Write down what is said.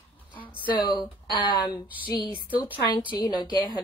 So she's still trying to, you know, get her